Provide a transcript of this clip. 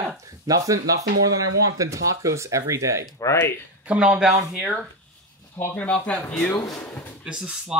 Nothing more than I want than tacos every day. Right. Coming on down here, talking about that view. This is